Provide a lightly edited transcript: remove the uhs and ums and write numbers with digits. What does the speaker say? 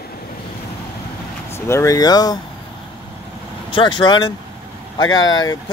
So there we go. Truck's running. I gotta put